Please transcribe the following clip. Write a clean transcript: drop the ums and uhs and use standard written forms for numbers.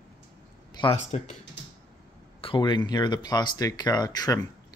plastic coating here, the plastic trim.